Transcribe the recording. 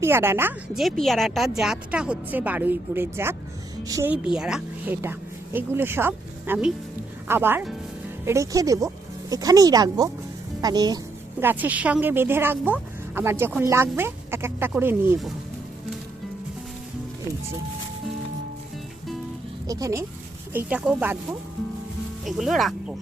পেয়ারা না, যে পেয়ারাটার জাতটা হচ্ছে বারুইপুরের জাত, সেই পেয়ারা এটা। এগুলো সব আমি আবার রেখে দেব, এখানেই রাখবো, মানে গাছের সঙ্গে বেঁধে রাখবো। আমার যখন লাগবে এক একটা করে নিয়ে নেব। এই যে এখানে এইটাকেও বাঁধবো, এগুলো রাখবো।